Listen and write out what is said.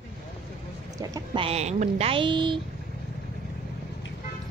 Chào các bạn, mình đây.